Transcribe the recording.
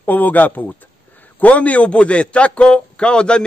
ovoga puta. Ko mi bude tako, kao da mi